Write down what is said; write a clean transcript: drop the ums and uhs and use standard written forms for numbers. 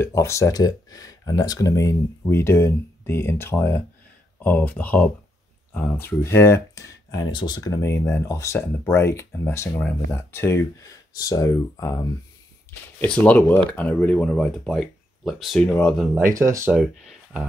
Offset it, and that's going to mean redoing the entire of the hub through here, and it's also going to mean then offsetting the brake and messing around with that too. So it's a lot of work, and I really want to ride the bike like sooner rather than later. So